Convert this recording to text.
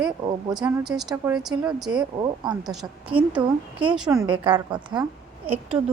ও বোঝানোর চেষ্টা করেছিল যে ও অন্তঃসত্ত্বা, কিন্তু কে শুনবে কার কথা। একটু।